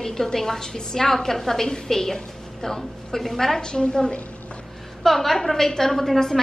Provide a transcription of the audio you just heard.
Que eu tenho artificial, porque ela tá bem feia. Então, foi bem baratinho também. Bom, agora aproveitando, vou tentar ser